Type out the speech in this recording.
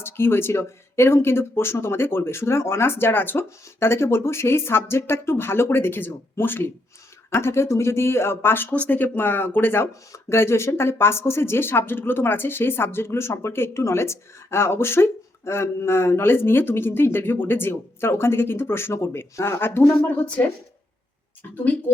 কি হয়েছিল, এরকম কিন্তু প্রশ্ন তোমাদের করবে। সুতরাং অনার্স যারা আছো তাদেরকে বলবো সেই সাবজেক্টটা একটু ভালো করে দেখে যাও মোস্টলি। না থাকে তুমি যদি পাস কোর্স থেকে করে যাও গ্র্যাজুয়েশন, তাহলে পাস কোর্সে যে সাবজেক্টগুলো তোমার আছে সেই সাবজেক্টগুলো সম্পর্কে একটু নলেজ অবশ্যই নলেজ নিয়ে তুমি কিন্তু ইন্টারভিউ বোর্ডে যেও, কারণ ওখান থেকে কিন্তু প্রশ্ন করবে। আর 2 নম্বর হচ্ছে তুমি।